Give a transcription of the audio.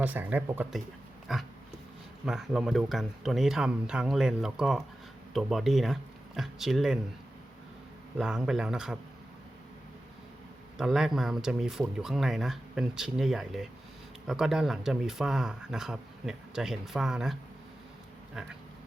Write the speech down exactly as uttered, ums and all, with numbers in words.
แสงได้ปกติ อ่ะ มาเรามาดูกัน ตัวนี้ทำทั้งเลนส์แล้วก็ตัว body นะ อ่ะ ชิ้นเลนส์ ล้างไปแล้วนะครับ ตอนแรกมามันจะมีฝุ่นอยู่ข้างในนะ เป็นชิ้นใหญ่ๆเลย แล้วก็ด้านหลังจะมีฝ้านะครับ เนี่ยจะเห็นฝ้านะ อ่ะ